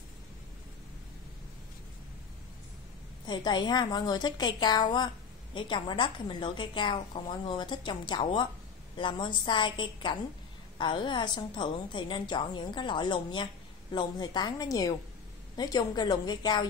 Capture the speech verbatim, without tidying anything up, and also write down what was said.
Thì tùy ha, mọi người thích cây cao á để trồng ở đất thì mình lựa cây cao, còn mọi người mà thích trồng chậu á, làm bonsai cây cảnh ở sân thượng thì nên chọn những cái loại lùn nha. Lùn thì tán nó nhiều. Nói chung cây lùn cây cao.